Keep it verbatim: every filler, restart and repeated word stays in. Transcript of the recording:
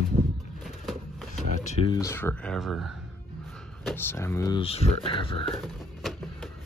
Fatu's forever. Samu's forever.